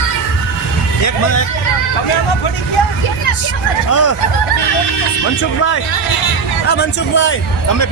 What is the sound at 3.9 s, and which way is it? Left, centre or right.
Fowl, left.